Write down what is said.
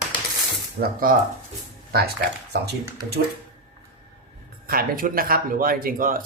แล้วก็ thigh strap 2ชิ้นเป็นชุด ขายเป็นชุดนะครับ หรือว่าจริงๆก็